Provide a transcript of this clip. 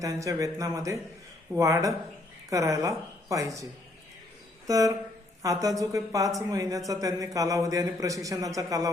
त्यांच्या वेतनामध्ये वाढ करायला पाहिजे. तर आता जो काही 5 महिन्याचा त्यांनी कालावधी आणि प्रशिक्षणाचा कालावधी.